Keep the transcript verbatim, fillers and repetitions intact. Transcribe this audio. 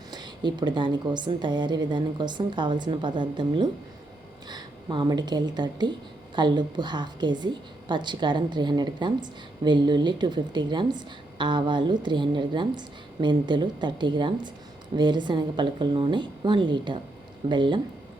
ఇప్పుడు దానికోసం తయారీ విధానం కోసం కావాల్సిన పదార్థములు: మామిడికాయలు థర్టీ, కల్లుప్పు half KG, పచ్చికారం three hundred grams, వెల్లుల్లి two fifty grams, ఆవాలు three hundred grams, మెంతులు థర్టీ గ్రామ్స్, వేరుశనగ పలుకుల నూనె వన్ లీటర్, బెల్లం.